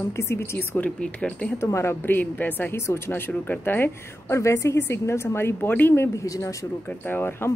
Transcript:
हम किसी भी चीज़ को रिपीट करते हैं तो हमारा ब्रेन वैसा ही सोचना शुरू करता है और वैसे ही सिग्नल्स हमारी बॉडी में भेजना शुरू करता है और हम।